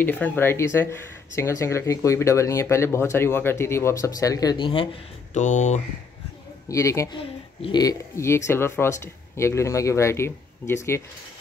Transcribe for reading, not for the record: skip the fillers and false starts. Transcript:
Different varieties है, single single रखी, कोई भी डबल नहीं है। पहले बहुत सारी हुआ करती थी, वो अब सब सेल कर दी हैं। तो ये देखें, ये एक सिल्वर फ्रॉस्ट, ये एग्लोनिमा की वैरायटी जिसके